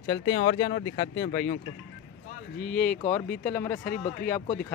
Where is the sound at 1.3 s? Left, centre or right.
Left.